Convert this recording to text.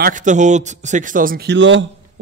Traktor hat 6000 Kilo.